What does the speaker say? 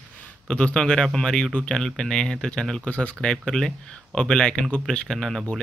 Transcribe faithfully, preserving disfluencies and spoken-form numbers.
तो दोस्तों, अगर आप हमारे यूट्यूब चैनल पर नए हैं तो चैनल को सब्सक्राइब कर लें और बेल आइकन को प्रेस करना ना भूलें।